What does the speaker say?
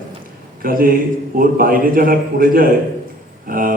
কাজে ওর বাইরে যারা পড়ে যায়।